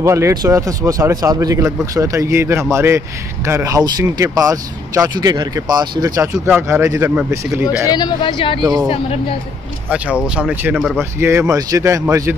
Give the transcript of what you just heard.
सुबह लेट सोया था, सुबह 7:30 बजे के लगभग सोया था। ये इधर हमारे घर हाउसिंग के पास, चाचू के घर के पास, इधर चाचू का घर है जिधर मैं बेसिकली रह रहा हूँ। 6 नंबर बस जा रही है, तो इससे हम जा सकते हैं। अच्छा, वो सामने 6 नंबर बस। ये मस्जिद है, मस्जिद।